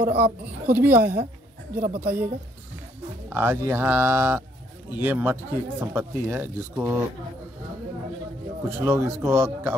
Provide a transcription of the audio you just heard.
और आप खुद भी आए हैं, जरा बताइएगा। आज यहाँ ये मठ की एक संपत्ति है जिसको कुछ लोग इसको